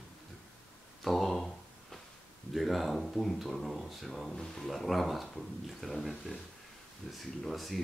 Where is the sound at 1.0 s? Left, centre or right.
Centre.